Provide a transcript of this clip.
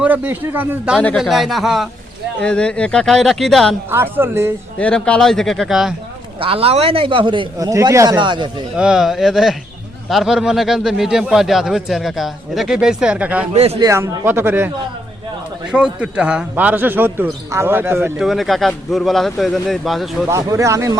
ওরা বৃষ্টির কারণে ধান তাই না কাকা? দেয় না। হ্যাঁ। এই যে এ কাকা, এটা কি ধান? 48। এরকম কালা হয়েছে কে কাকা? কালা হয় নাই বাহুরে, ও, ঠিকই আছে। কালা গেছে। ও, এ যে তারপর মনে করেন যে মিডিয়াম কোয়ালিটি আছে, বুঝছেন কাকা? এটা কি বেচছেন কাকা? বেচলাম। কত করে? 70 টাকা। 1270। আল্লাহ ওই তো একটুখানি কাকা দুর্বল আছে তো, এই জন্য 1270। বাহুরে আমি।